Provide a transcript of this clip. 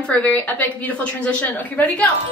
For a very epic, beautiful transition. Okay, ready, go.